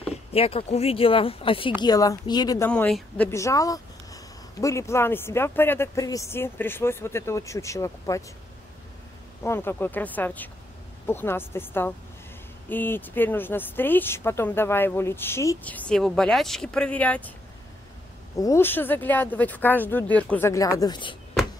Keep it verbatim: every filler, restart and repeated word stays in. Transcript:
Я как увидела, офигела. Еле домой добежала. Были планы себя в порядок привести. Пришлось вот это вот чучело купать. Вон какой красавчик. Пухнастый стал. И теперь нужно стричь, потом давай его лечить, все его болячки проверять. В уши заглядывать, в каждую дырку заглядывать.